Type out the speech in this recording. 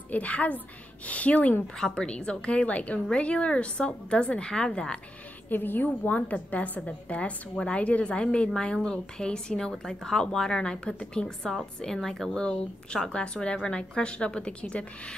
It has healing properties, okay? Like, regular salt doesn't have that. If you want the best of the best, what I did is I made my own little paste, you know, with like the hot water, and I put the pink salts in like a little shot glass or whatever, and I crushed it up with the Q-tip.